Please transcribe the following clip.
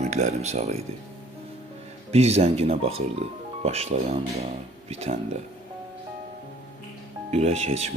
Ümidlərim sağ idi. Bir zənginə baxırdı, başlayan da, bitən də. Ürək heç.